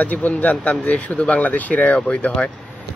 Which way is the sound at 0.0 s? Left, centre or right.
Left.